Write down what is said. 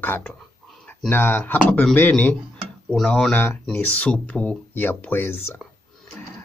Katwa. Na hapa pembeni unaona ni supu ya pweza.